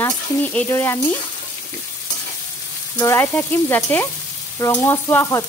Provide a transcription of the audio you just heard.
পিঁয়াজখিনি এইদৰে আমি লৰাই থাকিম যাতে ৰঙচুৱা হয়।